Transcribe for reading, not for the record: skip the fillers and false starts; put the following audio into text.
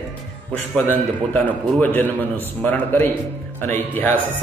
પુષ્પદંત પોતાના પૂર્વજન્મનું સ્મરણ કરી અને ઇતિહાસ.